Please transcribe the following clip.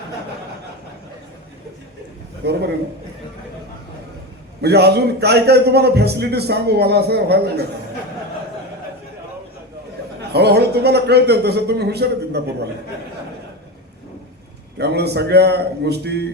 बरोबर आहे ना? म्हणजे अजून काय काय तुम्हाला फॅसिलिटीज सांगू, मला असं व्हायला लागलं. हळूहळू तुम्हाला कळतील, तसं तुम्ही हुशार आहेत इंदापूरवाले. त्यामुळे सगळ्या गोष्टी.